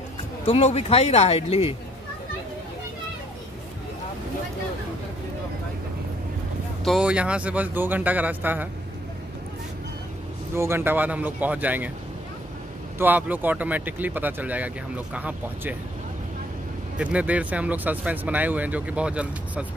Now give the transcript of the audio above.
तुम लोग भी खा ही रहा है इडली। तो यहाँ से बस 2 घंटा का रास्ता है, 2 घंटा बाद हम लोग पहुँच जाएंगे। तो आप लोग को ऑटोमेटिकली पता चल जाएगा कि हम लोग कहाँ पहुँचे हैं। इतने देर से हम लोग सस्पेंस बनाए हुए हैं, जो कि बहुत जल्द सस्पेंस।